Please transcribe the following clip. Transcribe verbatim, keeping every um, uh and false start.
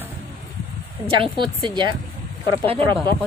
Junk food saja. Keropok-keropok.